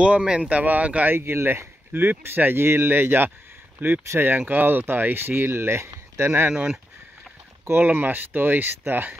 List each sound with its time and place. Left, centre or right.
0.0 s speech: centre
1.1 s speech: right